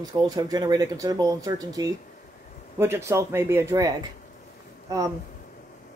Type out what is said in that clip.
Goals have generated considerable uncertainty, which itself may be a drag.